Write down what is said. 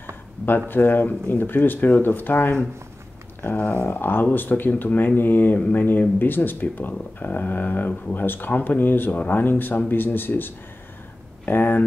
But in the previous period of time, I was talking to many, many business people who has companies or running some businesses, and